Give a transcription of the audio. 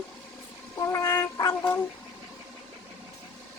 Yung mga kuan din.